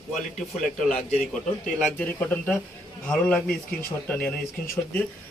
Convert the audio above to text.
কোয়ালিটিফুল একটা luxury cotton. তো এই লাক্সারি কটনটা ভালো লাগলে স্ক্রিনশটটা নিয়ে নেন, স্ক্রিনশট দিয়ে।